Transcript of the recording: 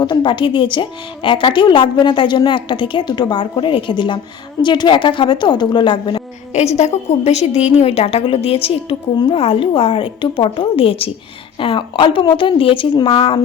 মতন পাঠিয়ে দিয়েছে, এক আটিও লাগবে না, তাই জন্য একটা থেকে দুটো বার করে রেখে দিলাম। জেঠু একা খাবে তো অতগুলো লাগবে না। এই যে দেখো খুব বেশি দিইনি, ওই ডাঁটাগুলো দিয়েছি, একটু কুমড়ো, আলু আর একটু পটল দিয়েছি, অল্প মতন দিয়েছি। মা আমি।